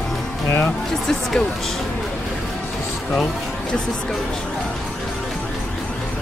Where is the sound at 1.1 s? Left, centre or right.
Centre.